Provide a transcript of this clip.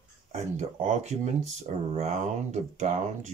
And the arguments around abound.